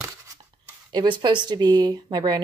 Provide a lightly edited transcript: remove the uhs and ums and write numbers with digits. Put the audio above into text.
It was supposed to be my brand